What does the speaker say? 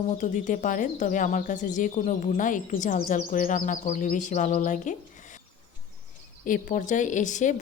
মতো দিতে পারেন, তবে আমার কাছে যে কোনো ভুনা একটু ঝাল ঝাল করে রান্না করলে বেশি ভালো লাগে। এ পর্যায়ে এসে।